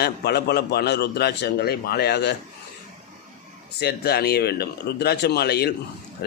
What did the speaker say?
பளபளப்பான ருத்ராட்சங்களை மாலையாக சேர்த்து அணிய வேண்டும். ருத்ராட்ச மாலையில்